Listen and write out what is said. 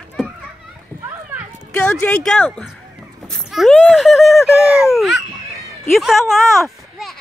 Go, Jay, go. Woo! You fell off.